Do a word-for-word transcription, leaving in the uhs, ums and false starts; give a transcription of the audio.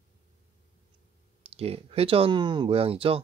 이게 회전 모양이죠.